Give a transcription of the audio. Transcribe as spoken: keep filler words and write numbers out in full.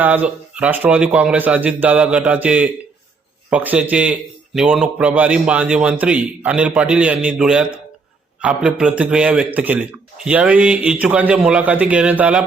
आज राष्ट्रवादी काँग्रेस अजितदादा गटाचे पक्षाचे निवडणूक प्रभारी माजी मंत्री अनिल पाटील यांनी धुळ्यात आपली प्रतिक्रिया व्यक्त केली. यावेळी इच्छुकांच्या मुलाखती घेण्यात आल्या.